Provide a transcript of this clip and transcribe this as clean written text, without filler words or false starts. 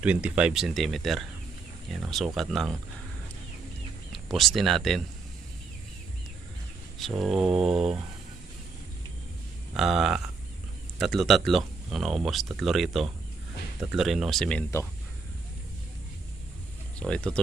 25 cm. Yan ang sukat ng poste natin. So tatlo-tatlo ang naubos, tatlo rito, tatlo rin ng semento. So ito.